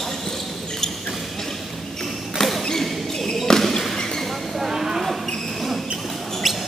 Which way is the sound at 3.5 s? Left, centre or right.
Centre.